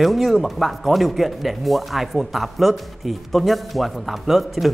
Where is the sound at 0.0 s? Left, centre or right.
Centre.